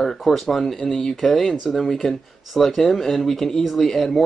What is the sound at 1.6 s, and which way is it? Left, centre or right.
Speech, centre.